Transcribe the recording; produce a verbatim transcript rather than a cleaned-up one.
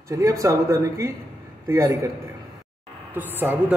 चलिए अब साबूदाने की तैयारी करते हैं। तो साबूदाना।